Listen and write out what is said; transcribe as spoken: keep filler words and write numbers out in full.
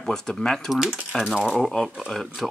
With the metal loop and or, or, or uh, to.